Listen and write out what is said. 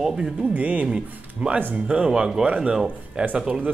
Mobs do game. Mas não, agora não. Essa atualização